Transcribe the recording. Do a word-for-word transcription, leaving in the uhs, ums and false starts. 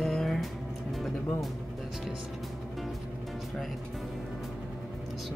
There, and bada boom. Let's just, let's try it. This.